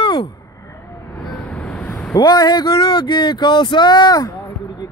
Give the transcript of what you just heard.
Waheguru Ji Khalsa.